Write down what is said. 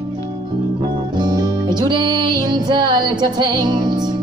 Jag gjorde inte allt jag tänkt.